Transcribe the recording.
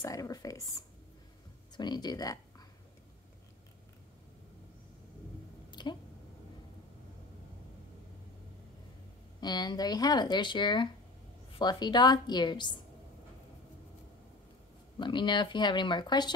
Side of her face. So when you do that. Okay. And there you have it. There's your fluffy dog ears. Let me know if you have any more questions.